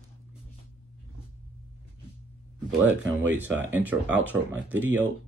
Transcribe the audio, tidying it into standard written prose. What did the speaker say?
Blood couldn't wait till I intro, outro my video.